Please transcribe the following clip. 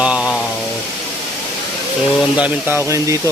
Wow. So, ang daming tao ngayon dito.